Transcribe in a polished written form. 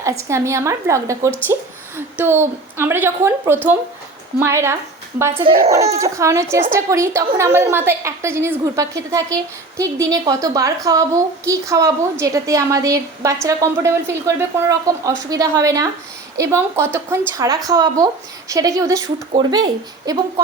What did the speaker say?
আজকে আমি আমার ব্লগটা করছি। তো আমরা যখন প্রথম মায়েরা বাচ্চাদেরকে কোনো কিছু খাওয়ানোর চেষ্টা করি, তখন আমাদের মাথায় একটা জিনিস ঘুরপাক খেতে থাকে, ঠিক দিনে কতবার খাওয়াবো, কী খাওয়াবো, যেটাতে আমাদের বাচ্চারা কমফোর্টেবল ফিল করবে, কোনো রকম অসুবিধা হবে না, এবং কতক্ষণ ছাড়া খাওয়াবো, সেটা কি ওদের স্যুট করবে এবং।